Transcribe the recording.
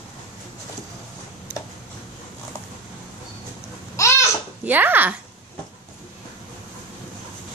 Yeah.